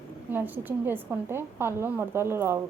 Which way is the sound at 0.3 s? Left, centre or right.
Centre.